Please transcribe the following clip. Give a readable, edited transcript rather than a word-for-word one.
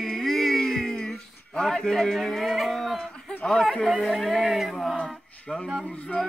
A tebe nema, a tebe nema, da.